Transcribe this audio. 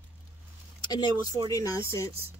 And they was 49 cents.